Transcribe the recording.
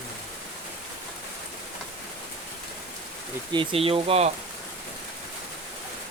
อีก GCU ก็